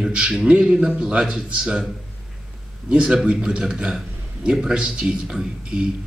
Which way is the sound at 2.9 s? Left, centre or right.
Right.